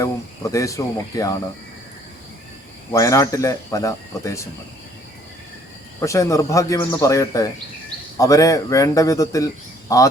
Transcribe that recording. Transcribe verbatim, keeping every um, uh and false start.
പ്രദേശവുമൊക്കെയാണ് വയനാട്ടിലെ പല പ്രദേശങ്ങളും. പക്ഷേ നിർഭാഗ്യമെന്ന് പറയട്ടെ, അവരെ വേണ്ട വിധത്തിൽ.